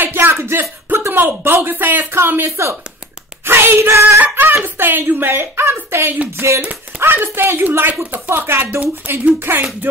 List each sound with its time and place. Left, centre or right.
0.0 s speech: right
7.0 s speech: right
9.4 s speech: right